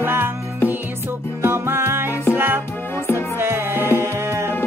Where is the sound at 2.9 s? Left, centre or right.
Left.